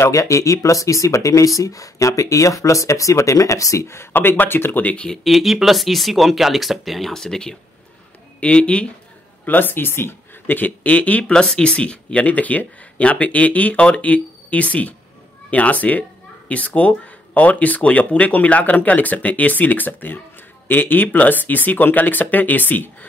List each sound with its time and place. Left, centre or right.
0.0 s speech: left
4.1 s speech: left
4.8 s speech: left
5.1 s speech: centre
9.5 s speech: left
11.3 s speech: centre; by 22.8 s left